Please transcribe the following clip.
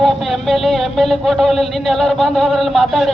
ಒಬ್ಬ MLA ಕೋಟ ಹೋಗ್ಲಿಲ್ಲ. ನಿನ್ನೆ ಎಲ್ಲರೂ ಬಂದು ಹೋದ್ರಲ್ಲಿ ಮಾತಾಡಿ.